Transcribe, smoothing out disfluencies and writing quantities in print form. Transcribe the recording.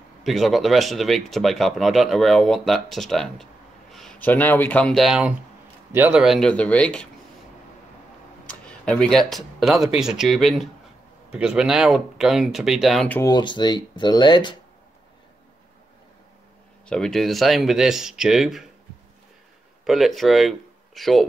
because I've got the rest of the rig to make up and I don't know where I want that to stand. So now we come down the other end of the rig and we get another piece of tubing, because we're now going to be down towards the lead. So we do the same with this tube, pull it through, short.